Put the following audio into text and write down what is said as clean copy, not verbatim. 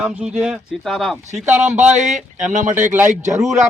નામ શું છે? સીતારામ. સીતારામભાઈ, એમના માટે એક લાઈક જરૂર.